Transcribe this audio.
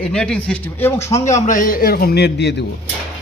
এই netting system এবং সঙ্গে আমরা এরকম নেট দিয়ে দেবো।